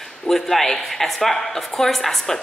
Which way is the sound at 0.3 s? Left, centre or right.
Centre.